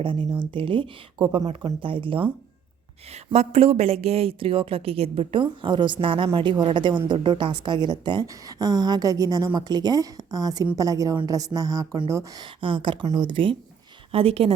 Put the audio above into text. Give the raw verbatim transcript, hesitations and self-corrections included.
ನೀನು ಅಂತೇಳಿ ಕೋಪ ಮಾಡ್ಕೊತಾ ಇದ್ಲು. ಮಕ್ಕಳು ಬೆಳಗ್ಗೆ ತ್ರೀ ಓ ಕ್ಲಾಕಿಗೆ ಎದ್ಬಿಟ್ಟು ಅವರು ಸ್ನಾನ ಮಾಡಿ ಹೊರಡೋದೇ ಒಂದು ದೊಡ್ಡ ಟಾಸ್ಕ್ ಆಗಿರುತ್ತೆ. ಹಾಗಾಗಿ ನಾನು ಮಕ್ಕಳಿಗೆ ಸಿಂಪಲಾಗಿರೋ ಒಂದು ಡ್ರೆಸ್ನ ಹಾಕ್ಕೊಂಡು ಕರ್ಕೊಂಡು ಹೋದ್ವಿ. ಅದಕ್ಕೆ.